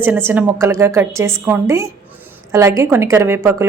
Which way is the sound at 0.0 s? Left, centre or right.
Centre.